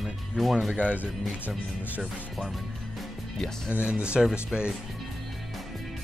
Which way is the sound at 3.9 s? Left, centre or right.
Right.